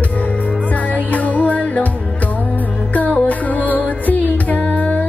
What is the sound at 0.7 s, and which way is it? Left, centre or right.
Music, left.